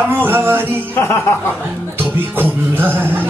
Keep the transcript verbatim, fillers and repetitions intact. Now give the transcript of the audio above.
鴨川に飛び込んだ。